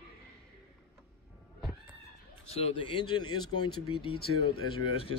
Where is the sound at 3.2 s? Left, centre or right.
Left.